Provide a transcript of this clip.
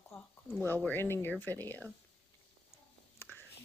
O'clock. Well, we're ending your video.